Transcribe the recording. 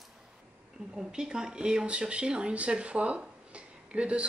Donc on pique et on surfile en une seule fois le dessous.